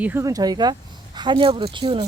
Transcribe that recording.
이 흙은 저희가 한엽으로 키우는.